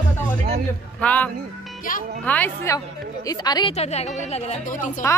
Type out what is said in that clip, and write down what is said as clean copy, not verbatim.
हाँ हाँ, इससे जाओ, इस अरे ये चढ़ जाएगा मुझे लग रहा है। 200-300। हाँ।